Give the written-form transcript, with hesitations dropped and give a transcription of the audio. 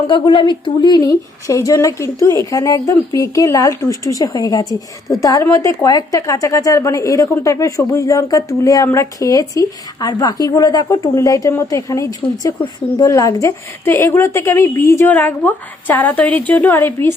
লঙ্কাগুলো আমি তুলিনি, সেই জন্য কিন্তু এখানে একদম পেকে লাল টুসটুসে হয়ে গেছে। তো তার মধ্যে কয়েকটা কাঁচা কাঁচা মানে এরকম টাইপের সবুজ লঙ্কা তুলে আমরা খেয়েছি, আর বাকিগুলো দেখো টুনি লাইটের মতো এখানেই ঝুলছে, খুব সুন্দর লাগছে। তো এগুলো থেকে আমি বীজও রাখবো চারা তৈরির জন্য, আর এই বীজ।